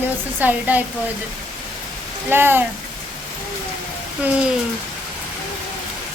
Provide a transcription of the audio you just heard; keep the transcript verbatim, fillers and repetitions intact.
News സൈഡായി പോയത് അല്ലേ? ഉം.